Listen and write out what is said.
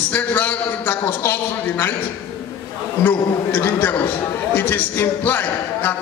Sexual intercourse all through the night? No, they didn't tell us. It is implied that.